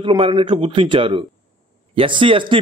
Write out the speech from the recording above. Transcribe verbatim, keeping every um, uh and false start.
మారినట్లు గుర్తించారు. SC ST.